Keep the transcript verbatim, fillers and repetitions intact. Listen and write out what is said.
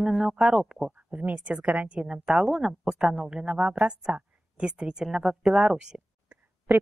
Фирменную коробку вместе с гарантийным талоном установленного образца, действительного в Беларуси. При